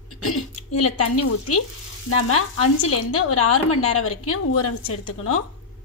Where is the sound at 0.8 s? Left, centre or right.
Left.